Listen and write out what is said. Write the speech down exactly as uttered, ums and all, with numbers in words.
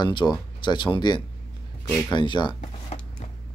安卓在充电，各位看一下。